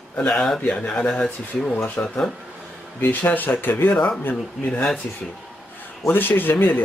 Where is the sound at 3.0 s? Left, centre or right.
Left.